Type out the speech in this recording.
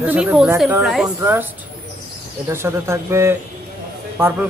তুমি wholesale price. Contrast, এটার সাথে থাকবে পার্পল।